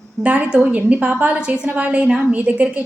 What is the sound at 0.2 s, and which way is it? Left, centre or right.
A woman's voice, right.